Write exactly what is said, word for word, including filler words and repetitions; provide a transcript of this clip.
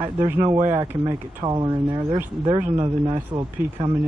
I, there's no way I can make it taller in there. There's, there's another nice little pea coming in.